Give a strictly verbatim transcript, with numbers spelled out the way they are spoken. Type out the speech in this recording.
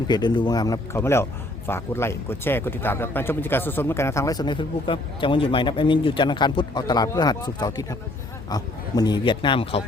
เพจเดินดูงามนะครับเข้ามาแล้วฝากกดไลค์กดแชร์กดติดตามครับมาชมบรรยากาศสดๆเหมือนกันนะทางไลฟ์สดใน เฟซบุ๊กครับจังหวัดอยู่ใหม่นะครับแอดมินอยู่จันทร์อังคารพุธออกตลาดพฤหัสศุกร์เสาร์อาทิตย์ครับเอาวันนี้เวียดนามเขา